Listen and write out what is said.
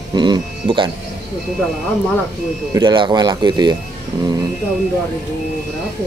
Bukan. Itu udah lama laku itu. Udah lama laku itu ya. Tahun 2000 berapa?